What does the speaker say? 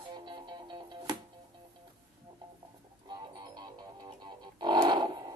(no speech)